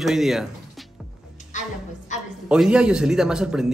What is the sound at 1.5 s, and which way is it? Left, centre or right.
Music, left.